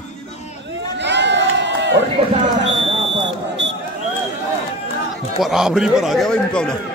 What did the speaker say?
बराबरी पर आ गया भाई मुकाबला।